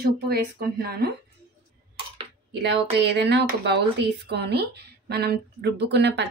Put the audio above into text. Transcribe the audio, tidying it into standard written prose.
ఉప్పు వేసుకుంటున్నాను. ఇలా ఏదైనా ఒక బౌల్ తీసుకొని మనం రుబ్బుకున్న